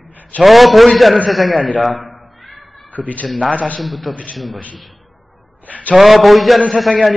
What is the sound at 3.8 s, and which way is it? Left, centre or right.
Speech, centre.